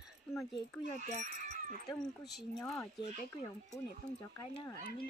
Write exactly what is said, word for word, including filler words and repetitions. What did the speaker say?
Nó chị cứ giờ tiền để tông cứ chỉ nhỏ chị bé cứ dùng bún để tông cho cái nữa.